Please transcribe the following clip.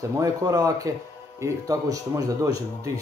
Moje korake i tako ćete moći da dođete do tih.